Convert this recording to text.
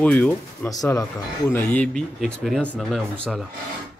Oyo nasalaka, oyo nayebi, expérience na ngai ya mosala.